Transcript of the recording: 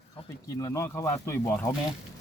เขาไปกินแล้วเนาะเขาว่าตุ้ยบอกเขาไหม